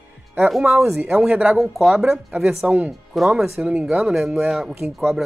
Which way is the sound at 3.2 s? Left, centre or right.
Centre.